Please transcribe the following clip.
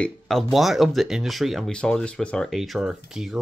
A lot of the industry, and we saw this with our HR Giger